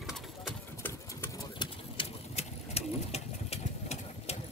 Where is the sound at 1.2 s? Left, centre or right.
Centre.